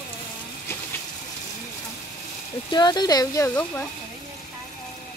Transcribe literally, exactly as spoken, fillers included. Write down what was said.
Được chưa, tứ đều chưa rút mà.